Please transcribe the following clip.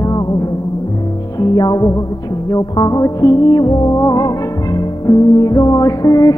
要我，需要我却又抛弃我。你若是。